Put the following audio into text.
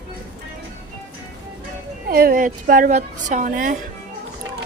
Evet, berbat bir sahne.